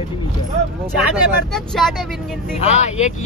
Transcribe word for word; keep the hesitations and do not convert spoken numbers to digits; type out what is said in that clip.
चाटे पड़ते चाटे बिन गिनती के। हाँ एक।